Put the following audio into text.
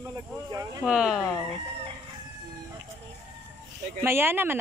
Wow. Mayana man.